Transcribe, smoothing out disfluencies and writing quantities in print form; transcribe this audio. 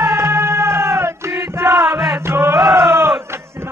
जी चावे सो।